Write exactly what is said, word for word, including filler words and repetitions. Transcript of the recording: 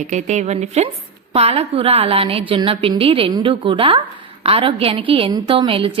అయితే ఇవ్వండి ఫ్రెండ్స్. పాలకూర అలానే జొన్న పిండి రెండు కూడా ఆరోగ్యానికి ఎంతో మేలు.